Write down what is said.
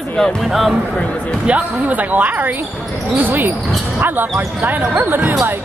Ago when Kareem was here. Yep, when he was like Larry, he was weak. I love Art Diana. We're literally like.